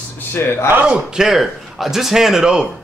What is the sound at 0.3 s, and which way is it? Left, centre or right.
Speech, left.